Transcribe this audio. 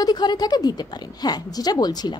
যদি ঘরে থাকে দিতে পারেন। হ্যাঁ, যেটা বলছিলাম।